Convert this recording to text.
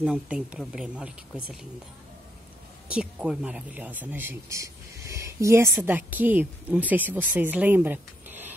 Não tem problema. Olha que coisa linda. Que cor maravilhosa, né, gente? E essa daqui, não sei se vocês lembram,